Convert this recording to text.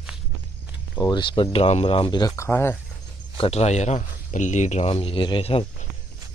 और इस पर ड्राम राम भी रखा है, कटरा ये रहा, पल्ली ड्राम ये रहे सब।